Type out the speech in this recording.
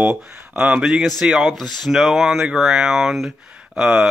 But you can see all the snow on the ground.